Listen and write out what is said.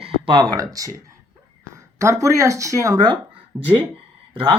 পা বাড়াচ্ছে। তারপরেই আসছি আমরা যে।